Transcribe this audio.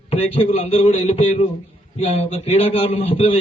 ప్రేక్షకులు అందరూ కూడా వెళ్ళిపోయారు. ఇక ఒక క్రీడాకారులు మాత్రమే.